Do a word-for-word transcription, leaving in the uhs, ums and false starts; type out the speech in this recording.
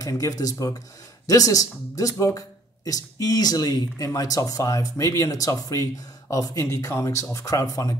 Can give this book. This is this book is easily in my top five, maybe in the top three of indie comics, of crowdfunded.